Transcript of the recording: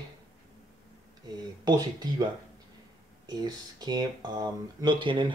Positiva es que no tienen.